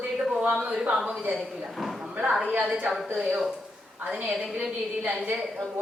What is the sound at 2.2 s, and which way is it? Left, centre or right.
Speech, centre.